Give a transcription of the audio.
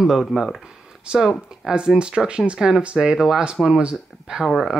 Unload mode. So, as the instructions kind of say, the last one was power.